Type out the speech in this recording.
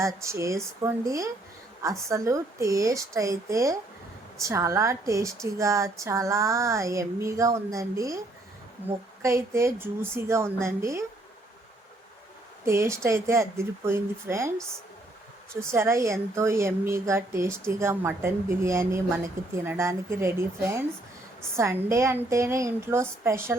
చేసుకోండి. అసలు టేస్ట్ అయితే చాలా టేస్టీగా, చాలా ఎమ్మీగా ఉందండి. ముక్క అయితే జ్యూసీగా ఉందండి. టేస్ట్ అయితే అదిరిపోయింది ఫ్రెండ్స్. చూసారా, ఎంతో ఎమ్మీగా టేస్టీగా మటన్ బిర్యానీ మనకి తినడానికి ready friends. Sunday అంటేనే ఇంట్లో స్పెషల్.